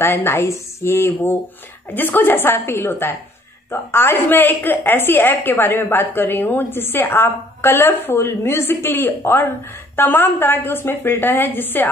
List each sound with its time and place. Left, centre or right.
0.0 s a woman's voice: left